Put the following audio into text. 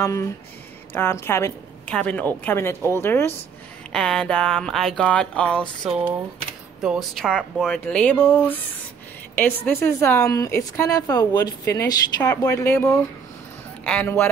cabinet holders, and I got also those chalkboard labels. It's kind of a wood finish chalkboard label, and what